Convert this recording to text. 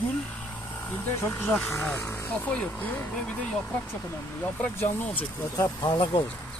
Gülde çok güzel. Kafa yapıyor ve bir de yaprak çok önemli. Yaprak canlı olacak burada. Tabii parlak olacak.